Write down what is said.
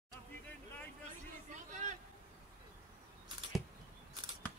Hier rein, rein, wer ist hier?